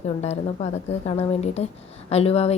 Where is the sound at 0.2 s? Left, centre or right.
Left.